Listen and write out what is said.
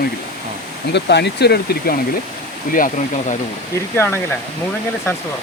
ആക്രമിക്കില്ല. നമുക്ക് തനിച്ചൊരിടത്തിരിക്കുകയാണെങ്കിൽ പുലി ആക്രമിക്കാനുള്ള സാധ്യത കൂടുതൽ. ഇരിക്കുകയാണെങ്കിൽ മൂവിങ്ങിൽ ചാൻസ് കുറവ്.